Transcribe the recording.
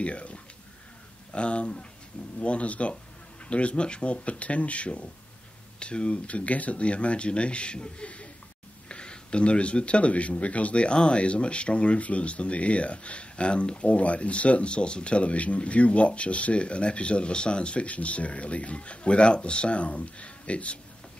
One has got, there is much more potential to get at the imagination than there is with television, because the eye is a much stronger influence than the ear. And all right, in certain sorts of television, if you watch an episode of a science fiction serial even, without the sound, it's